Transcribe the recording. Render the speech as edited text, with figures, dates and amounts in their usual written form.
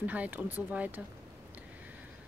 Und so weiter.